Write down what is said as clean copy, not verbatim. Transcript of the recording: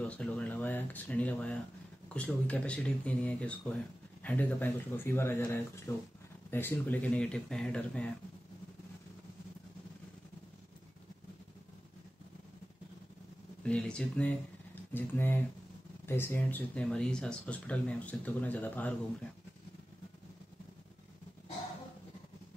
बहुत से लोगों ने लगवाया, किसी ने नहीं लगवाया। कुछ लोगों की कैपेसिटी इतनी नहीं है कि उसको हैंडल कर पाए, कुछ लोगों को फीवर आ जा रहा है, कुछ लोग वैक्सीन को लेकर नेगेटिव में है, डर में है। रियली जितने जितने पेशेंट्स, जितने मरीज आज हॉस्पिटल में हैं, उससे दोगुना ज़्यादा बाहर घूम रहे हैं।